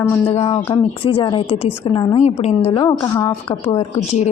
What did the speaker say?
ముందుగా ఒక mixie jar అయితే తీసుకున్నాను. ఇప్పుడు ఇందులో ఒక హాఫ్ కప్పు వరకు జీడి